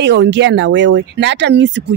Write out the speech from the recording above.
Ongea na wewe na hata mimi siku.